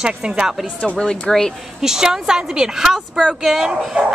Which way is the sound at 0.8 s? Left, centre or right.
Centre.